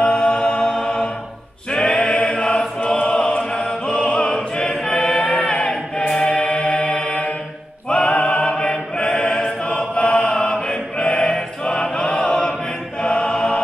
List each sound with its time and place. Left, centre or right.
0.0 s music: left
1.7 s a sound: centre
2.1 s chant: left
2.9 s choir: centre
6.2 s mantra: centre
7.9 s choir: left